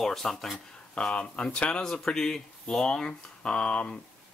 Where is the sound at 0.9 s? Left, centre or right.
Centre.